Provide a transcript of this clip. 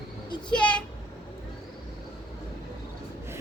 2.